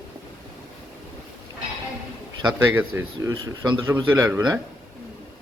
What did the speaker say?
7টায় গেছে, সন্ধ্যার সময় চলে আসবে না?